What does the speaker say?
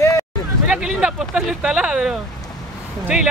Mirá qué linda postal del taladro. Sí,